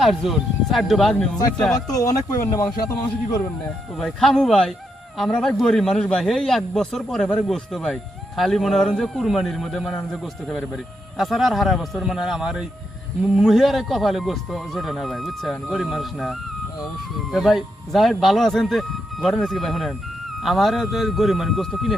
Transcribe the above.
চারজন, চারটে ভাগ নেবো। চারটা ভাগ তো অনেক পরিমাণে মাংস, এত মাংস কি করবেন না? ও ভাই খামু ভাই, আমরা ভাই গরিব মানুষ ভাই, এই এক বছর পরে পরে গোস্ত ভাই, খালি মনে করেন যে কুরবানির মধ্যে মনে করেন যে গোস্ত খাবার পারি, তাছাড়া আর হারা বছর মানে আমার এই মুহিয়ার কপালে গোস্ত জোটে না ভাই, বুঝছেন, গরিব মানুষ না। অবশ্যই। এ ভাই যাই হোক ভালো আছেন তো? ঘটনা হচ্ছে কি ভাই শোনেন, আমার তো গরিব মানুষ গোস্ত কিনে।